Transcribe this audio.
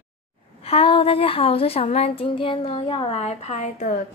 Hello，大家好，我是小曼，今天呢要来拍的。